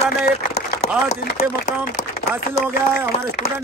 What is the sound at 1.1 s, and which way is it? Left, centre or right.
Speech, left.